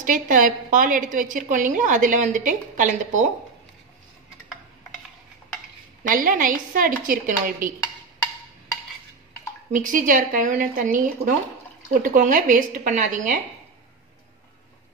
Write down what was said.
பால் எடுத்து வச்சுருக்கோம் இல்லைங்களா, அதில் வந்துட்டு கலந்துப்போம். நல்லா நைஸாக அடிச்சிருக்கணும். இப்படி மிக்சி ஜார் கழுவின தண்ணியை கூட போட்டுக்கோங்க, வேஸ்ட் பண்ணாதீங்க.